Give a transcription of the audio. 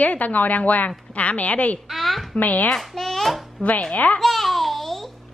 Ghế người ta ngồi đàng hoàng. À mẹ đi. Mẹ. Mẹ. Vẽ. Vẽ.